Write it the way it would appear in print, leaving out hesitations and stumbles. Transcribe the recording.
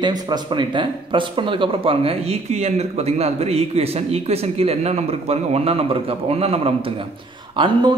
Times press பண்ணிட்டேன். Press பண்ணதுக்கப்புறம் பாருங்கள், EQN இருக்குது பார்த்தீங்களா, அது பேர் ஈக்குவேஷன். ஈக்குவேஷன் கீழே என்ன நம்பர் இருக்குது பாருங்கள், 1ஆம் நம்பர் இருக்குது. அப்போ 1ஆம் நம்பர் அமுத்துங்க. அன்னோன்.